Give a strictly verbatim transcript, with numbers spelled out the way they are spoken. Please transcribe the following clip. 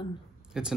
It's an